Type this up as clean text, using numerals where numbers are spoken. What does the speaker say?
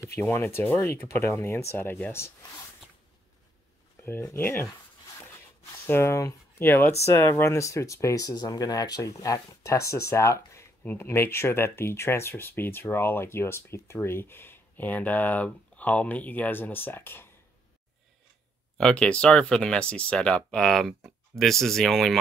If you wanted to, or you could put it on the inside, I guess. But yeah. So yeah, let's run this through its paces. I'm going to actually test this out and make sure that the transfer speeds were all like USB 3. And I'll meet you guys in a sec. Okay, sorry for the messy setup. This is the only